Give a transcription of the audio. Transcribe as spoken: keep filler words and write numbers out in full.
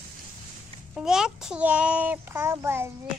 देखिए फल।